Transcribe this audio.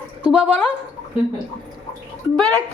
তুবা বলো। ব্রেক।